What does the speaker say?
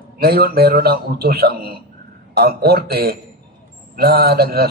Ngayon, meron ng utos ang korte na.